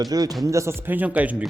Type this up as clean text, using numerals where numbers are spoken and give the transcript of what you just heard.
전자 서스펜션까지 준비.